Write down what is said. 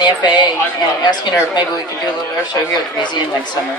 The FAA and asking her if maybe we could do a little air show here at the museum next summer.